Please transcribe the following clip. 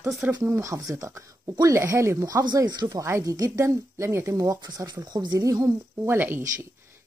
تصرف من محافظتك، وكل أهالي المحافظة يصرفوا عادي جدا، لم يتم وقف صرف الخبز ليهم ولا أي شيء.